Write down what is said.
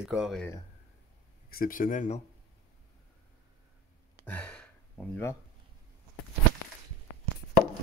Décor est exceptionnel, non? On y va?